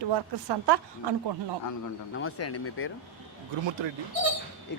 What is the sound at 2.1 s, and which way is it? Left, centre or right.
Speech, left.